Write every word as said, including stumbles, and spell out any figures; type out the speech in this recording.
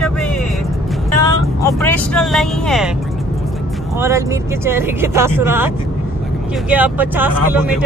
अभी ऑपरेशनल नहीं है। और अलमीर के चेहरे के तासुरात, क्योंकि अब पचास किलोमीटर।